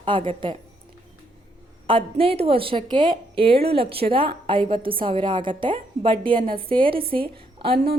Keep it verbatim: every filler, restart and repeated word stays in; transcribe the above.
ಆಗತ್ತೆ. ಹದಿನೈದು ವರ್ಷಕ್ಕೆ ಏಳು ಲಕ್ಷದ ಐವತ್ತು ಸಾವಿರ ಆಗತ್ತೆ. ಬಡ್ಡಿಯನ್ನು ಸೇರಿಸಿ ಹನ್ನೊಂದು.